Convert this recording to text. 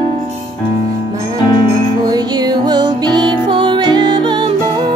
My love for you will be forevermore.